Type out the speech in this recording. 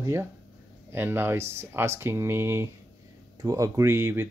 Here, and now it's asking me to agree with.